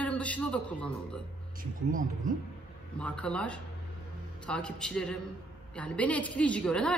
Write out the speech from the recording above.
Dışında da kullanıldı. Kim kullandı bunu? Markalar, takipçilerim, yani beni etkileyici gören.